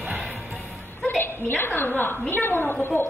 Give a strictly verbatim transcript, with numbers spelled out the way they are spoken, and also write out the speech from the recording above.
さて皆さんはミナモのこと。